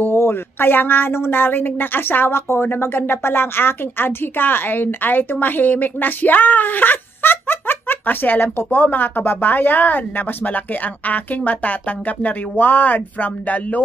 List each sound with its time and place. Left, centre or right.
0.0 s speech: left